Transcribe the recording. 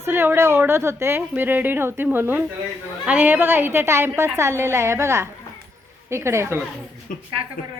एवढे ओरडत होते, मी रेडी नव्हती म्हणून. आणि हे बघा, इथे टाइमपास चाललेला आहे बघा इकडे.